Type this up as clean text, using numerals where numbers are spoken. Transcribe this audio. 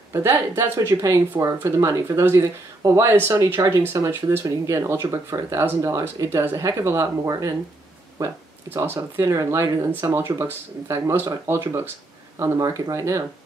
But that's what you're paying for the money. For those of you who think, well, why is Sony charging so much for this when you can get an Ultrabook for $1,000? It does a heck of a lot more, and, well, it's also thinner and lighter than some Ultrabooks, in fact, most Ultrabooks on the market right now.